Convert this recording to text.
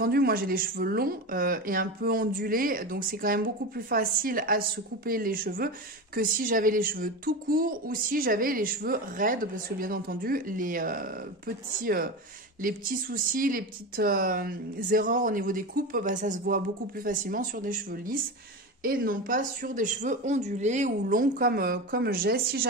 Moi j'ai les cheveux longs et un peu ondulés, donc c'est quand même beaucoup plus facile à se couper les cheveux que si j'avais les cheveux tout courts ou si j'avais les cheveux raides, parce que bien entendu les petits soucis, les petites erreurs au niveau des coupes, bah, ça se voit beaucoup plus facilement sur des cheveux lisses et non pas sur des cheveux ondulés ou longs comme j'ai. Si